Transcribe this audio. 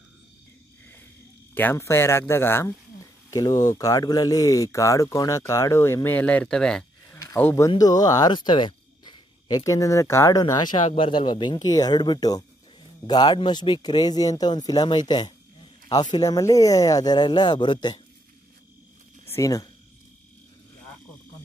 Camp fire ಹಾಕಿದಾಗ ಕೆಲವು ಕಾಡುಗಳಲ್ಲಿ ಕಾಡು ಕೋಣ, ಕಾಡು ಎಮ್ಮೆ ಎಲ್ಲ ಇರ್ತವೆ, ಅವು ಬಂದು ಆರಿಸ್ತವೆ. ಯಾಕೆಂತಂದರೆ ಕಾಡು ನಾಶ ಆಗಬಾರ್ದಲ್ವ, ಬೆಂಕಿ ಹರಡ್ಬಿಟ್ಟು. God must be crazy ಅಂತ ಒಂದು ಫಿಲಮ್ ಐತೆ, ಆ ಫಿಲಮಲ್ಲಿ ಅದರೆಲ್ಲ ಬರುತ್ತೆ ಸೀನು.